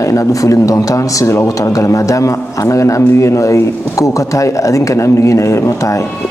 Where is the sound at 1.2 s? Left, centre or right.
Left.